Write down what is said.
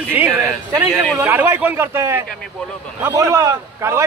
त्यांना इथे बोलवा. कारवाई कोण करतंय? ठीक आहे, मी बोलवतो ना. हा, बोलवा कारवाई.